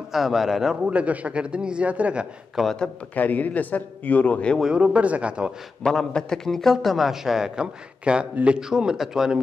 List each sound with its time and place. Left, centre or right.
0.1 s a man's voice: centre
0.8 s a man's voice: right
2.6 s a man's voice: centre
3.2 s a man's voice: left
4.7 s a man's voice: right
5.9 s a man's voice: centre